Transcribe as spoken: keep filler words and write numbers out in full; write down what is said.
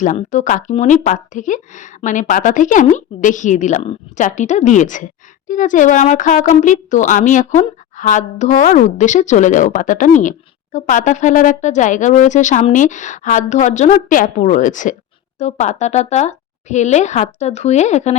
তো কাকিমণির পাত থেকে, মানে পাতা থেকে আমি দেখিয়ে দিলাম, চাটনিটা দিয়েছে। ঠিক আছে, এবার আমার খাওয়া কমপ্লিট। তো আমি এখন হাত ধোয়ার উদ্দেশ্যে চলে যাব পাতাটা নিয়ে। তো পাতা ফেলার একটা জায়গা রয়েছে সামনে, হাত ধোয়ার জন্য ট্যাপও রয়েছে। তো পাতা টাতা ফেলে হাতটা ধুয়ে এখানে।